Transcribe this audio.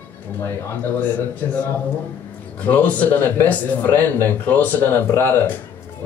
உம்மை ஆண்டவரை இரட்சகராகவும் Closer than a best friend and closer than a brother.